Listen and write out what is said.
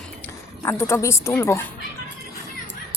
আর দুটো বীজ তুলবো।